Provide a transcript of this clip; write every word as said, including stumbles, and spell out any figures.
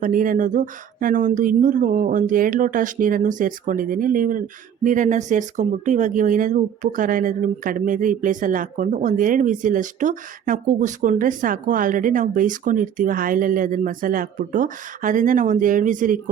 ನೀರನ್ನೋದು ನಾನು ಒಂದು ಇನ್ನೂರು ಒಂದು ಎರಡು ಲೋಟ ಅಷ್ಟು ನೀರನ್ನು ಸೇರಿಸ್ಕೊಂಡಿದ್ದೀನಿ. ನೀವು ನೀರನ್ನು ಸೇರಿಸ್ಕೊಂಬಿಟ್ಟು ಇವಾಗ ಇವಾಗ ಏನಾದರೂ ಉಪ್ಪು ಖಾರ ಏನಾದರೂ ನಿಮ್ಗೆ ಕಡಿಮೆ ಇದ್ದರೆ ಈ ಪ್ಲೇಸಲ್ಲಿ ಹಾಕ್ಕೊಂಡು ಒಂದು ಎರಡು ವಿಸಿಲಷ್ಟು ನಾವು ಕೂಗಿಸ್ಕೊಂಡ್ರೆ ಸಾಕು. ಆಲ್ರೆಡಿ ನಾವು ಬೇಯಿಸ್ಕೊಂಡಿರ್ತೀವಿ ಆಯಿಲಲ್ಲಿ ಅದನ್ನು ಮಸಾಲೆ ಹಾಕ್ಬಿಟ್ಟು, ಅದರಿಂದ ನಾವು ಒಂದು ಎರಡು ವಿಸಿಲ್.